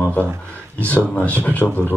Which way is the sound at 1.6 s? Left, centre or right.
Centre.